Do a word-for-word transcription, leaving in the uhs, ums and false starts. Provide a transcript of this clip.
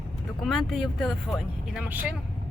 Документи є в телефоні. І на машину.